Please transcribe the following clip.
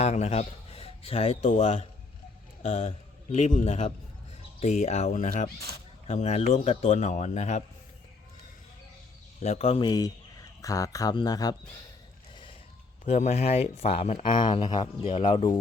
างนะครับ ใช้ตัว ลิ่มนะครับ ตีเอานะครับทำงานร่วมกับตัวหนอนนะครับ แล้วก็มีขาค้ำนะครับ เพื่อไม่ให้ฝามันอ้านะครับ เดี๋ยวเราดู